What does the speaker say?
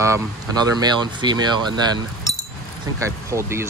Another male and female, and then I think I pulled these.